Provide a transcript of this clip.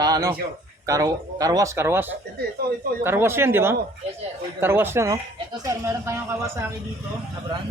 Ano? Karwas, karwas. Hindi, ito. Yung Karwas yan, di ba? Yes, sir. Karwas yan, no? Ito sir, meron tayong Kawasaki dito na brand.